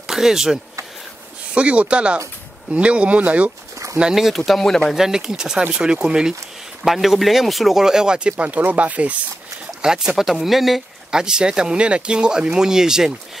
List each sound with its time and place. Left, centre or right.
0.0 s speech: centre
1.5 s speech: centre
4.1 s speech: centre
4.5 s speech: centre
4.9 s speech: centre; by 9.1 s right
9.8 s speech: centre